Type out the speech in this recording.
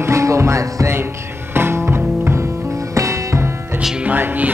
People might think that you might need.